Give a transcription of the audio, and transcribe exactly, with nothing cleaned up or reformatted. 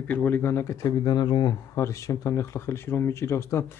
პირველი განაკეთებიდან რომ არის ჩემთან ეხლა ხელში რომ მიჭირავს და.